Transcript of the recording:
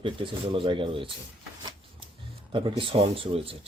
প্র্যাকটিসের জন্য জায়গা রয়েছে। তারপর কি সংস রয়েছে।